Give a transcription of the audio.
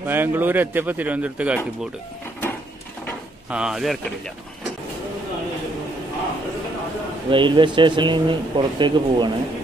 ബാംഗ്ലൂർ എത്തിയപ്പോൾ തിരുവനന്തപുരത്ത് കാക്കി ബോർഡ്. അത് ഇറക്കണില്ല. റെയിൽവേ സ്റ്റേഷനിൽ നിന്ന് പുറത്തേക്ക് പോവാണ്.